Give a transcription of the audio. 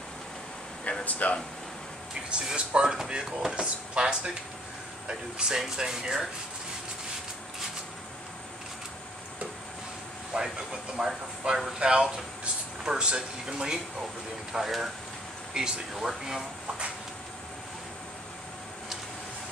And it's done. You can see this part of the vehicle is plastic. I do the same thing here. Wipe it with the microfiber towel to disperse it evenly over the entire piece that you're working on.